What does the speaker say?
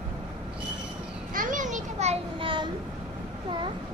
আমিও নিতে পারলাম।